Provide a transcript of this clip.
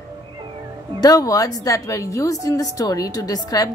The words that were used in the story to describe